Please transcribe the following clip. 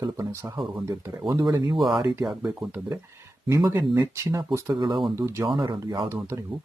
ಕಲ್ಪನೆ ಸಹ ಅವರು ಹೊಂದಿರ್ತಾರೆ. ಒಂದು ವೇಳೆ ನೀವು ಆ ರೀತಿ ಆಗಬೇಕು ಅಂತಂದ್ರೆ ನಿಮಗೆ ನೆಚ್ಚಿನ ಪುಸ್ತಕಗಳ ಒಂದು ಜಾನರ್ ಯಾವುದು ಅಂತ ನೀವು.